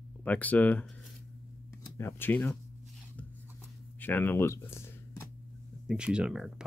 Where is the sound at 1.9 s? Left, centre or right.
Centre.